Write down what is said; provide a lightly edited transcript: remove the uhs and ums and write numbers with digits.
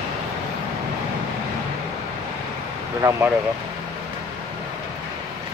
Bên hông mở được không?